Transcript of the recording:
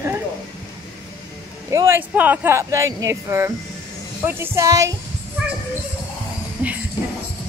You always park up, don't you, for 'em? What'd you say?